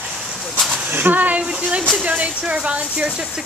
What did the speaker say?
Hi, would you like to donate to our volunteer trip to